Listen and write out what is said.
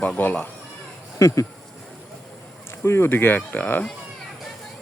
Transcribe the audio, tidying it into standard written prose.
গলা। ওই ওদিকে একটা।